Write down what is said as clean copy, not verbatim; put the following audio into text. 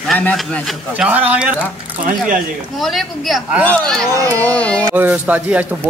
मैं छक्का। 4 आ गया, 5 भी आ जाएगा। मौलवी पुग गया। ओए उस्ताद जी आज तो।